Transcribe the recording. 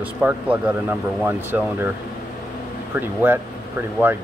The spark plug out of number 1 cylinder, pretty wet, pretty wide.